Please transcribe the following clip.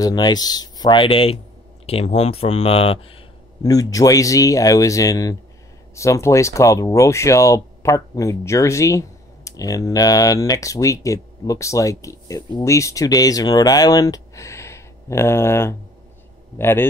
A nice Friday. Came home from New Jersey. I was in some place called Rochelle Park, New Jersey. And next week it looks like at least 2 days in Rhode Island. That is.